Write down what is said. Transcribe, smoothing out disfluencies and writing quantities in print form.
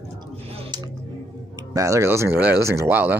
Man, look at those things over there. Those things are wild, huh?